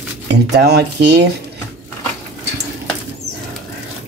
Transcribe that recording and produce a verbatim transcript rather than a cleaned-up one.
Então, aqui.